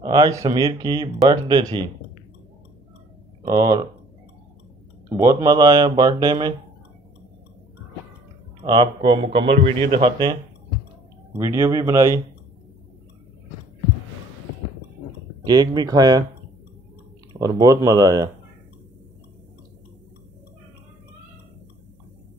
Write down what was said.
आज समीर की बर्थडे थी और बहुत मज़ा आया बर्थडे में। आपको मुकम्मल वीडियो दिखाते हैं, वीडियो भी बनाई, केक भी खाया और बहुत मज़ा आया।